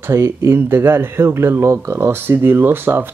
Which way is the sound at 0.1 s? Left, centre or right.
Right.